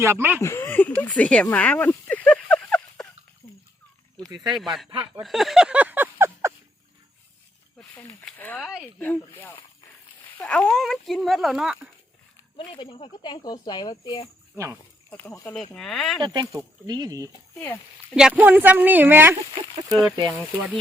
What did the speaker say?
ยบไหม เสียหมามัน กูสิใส่บัตรพระวัด โอ้ยเดี๋ยวเดียว เอามันกินหมดแล้วเนาะ วันนี้เป็นหยังข่อยก็แต่งตัวสวยวะเตี้ย หยัง ข่อยก็หัวก็เลิกงาน จะแต่งตัวดีดี เตี้ย อยากหุ่นซ้ำนี่แม่ เธอแต่งตัวดี